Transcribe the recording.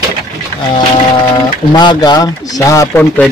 Umaga, sa hapon pwede.